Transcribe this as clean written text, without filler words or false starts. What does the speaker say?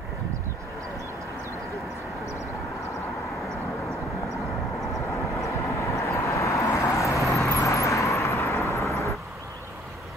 (no speech)